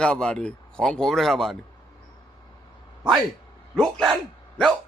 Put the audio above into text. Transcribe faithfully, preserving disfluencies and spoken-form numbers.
ครับบาดนี้ของผมนะครับบาดนี้ ไปลุกแลนเร็ว